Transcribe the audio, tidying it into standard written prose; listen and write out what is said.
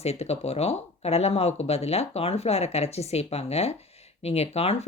சேர்த்துக்க போகிறோம். கடலை மாவுக்கு பதிலாக கார்ன்ஃப்ளவரை கரைச்சி சேர்ப்பாங்க. நீங்கள்.